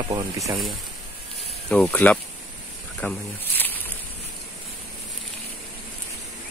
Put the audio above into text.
Pohon pisangnya. Oh, gelap rekamannya.